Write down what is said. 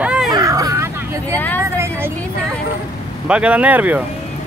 Ay, se siente la adrenalina. ¿Va a quedar nervio?